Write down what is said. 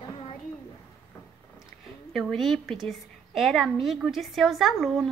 Eurípides era amigo de seus alunos.